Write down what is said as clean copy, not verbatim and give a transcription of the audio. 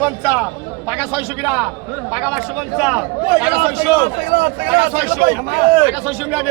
50 পাকা 600 কিরা, পাকা 550, পাকা 600, পাকা 600, পাকা 600।